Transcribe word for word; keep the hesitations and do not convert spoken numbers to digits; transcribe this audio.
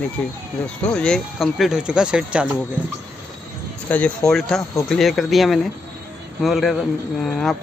देखिए दोस्तों ये कंप्लीट हो चुका, सेट चालू हो गया। इसका जो फॉल्ट था वो क्लियर कर दिया मैंने। मैं बोल रहा था आप।